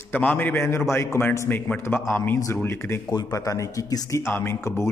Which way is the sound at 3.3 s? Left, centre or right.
Left.